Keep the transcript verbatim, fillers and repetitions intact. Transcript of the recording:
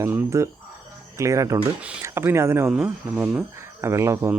എന്ത് ക്ലിയറായിട്ടുണ്ട്. അപ്പോൾ ഇനി അതിനെ ഒന്ന് നമ്മളൊന്ന് ആ വെള്ളമൊക്കെ ഒന്ന്.